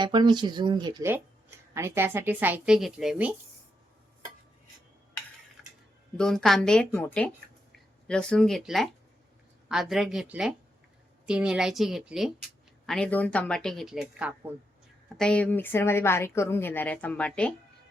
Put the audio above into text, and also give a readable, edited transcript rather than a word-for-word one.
पण मी शिजवून घेतले आणि त्यासाठी साहित्य घेतले मी. 2 कांदे आहेत मोठे, लसूण घेतलाय, अद्रक घेतलंय, 3 इलायची घेतली आणि 2 टमाटे घेतलेत कापून. आता हे मिक्सरमध्ये बारीक करून घेणार आहे टमाटे.